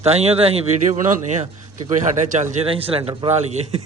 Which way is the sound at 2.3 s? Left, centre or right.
Centre.